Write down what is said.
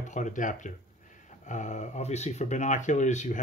Adapter. Obviously for binoculars you